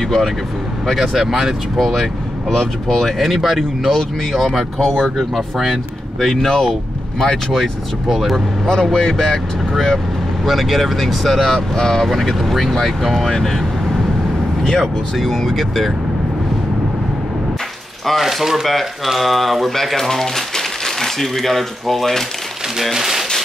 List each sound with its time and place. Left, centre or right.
0.0 s speech: centre
0.9 s speech: centre
2.9 s speech: centre
3.3 s speech: centre
8.1 s speech: centre
8.6 s speech: centre
10.4 s speech: centre
14.6 s speech: centre
15.1 s speech: centre
18.2 s speech: centre
22.8 s speech: centre